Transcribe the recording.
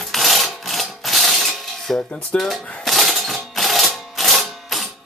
Second step.